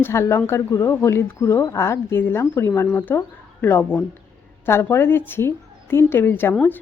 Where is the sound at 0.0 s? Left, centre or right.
Left.